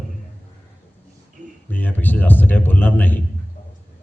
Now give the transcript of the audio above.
मी यापेक्षा जास्त काही बोलणार नाही.